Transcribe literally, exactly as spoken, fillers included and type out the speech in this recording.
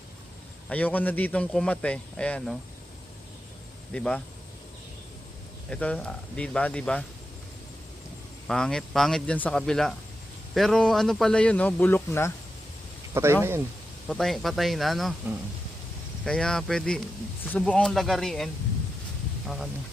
Ayoko na ditong kumat eh. Ayan, no. 'Di ba? Ito, ah, 'di ba, 'di ba? Pangit, pangit diyan sa kabila. Pero ano pala 'yun, no? Bulok na. No? Patay na yun. Patay, patay na, no? Mm. Kaya pwede susubukan kong lagariin. Ah, ano.